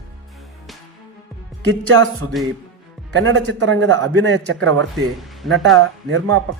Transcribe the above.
ಕಿಚ್ಚ ಸುದೀಪ್ ಕನ್ನಡ ಚಿತ್ರರಂಗದ ಅಭಿನಯ ಚಕ್ರವರ್ತಿ, ನಟ, ನಿರ್ಮಾಪಕ.